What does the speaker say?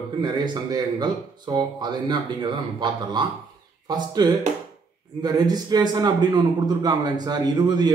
நிறைய சந்தேகங்கள். ஸோ அது என்ன அப்படிங்கிறத நம்ம பார்த்துடலாம். ஃபஸ்ட்டு இந்த ரெஜிஸ்ட்ரேஷன் அப்படின்னு ஒன்று கொடுத்துருக்காங்களேங்க சார், 20.